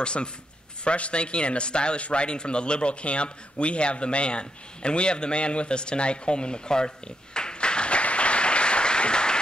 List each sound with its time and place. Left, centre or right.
0.0 s speech: left
7.3 s applause: left